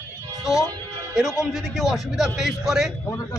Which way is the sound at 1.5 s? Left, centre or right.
Centre.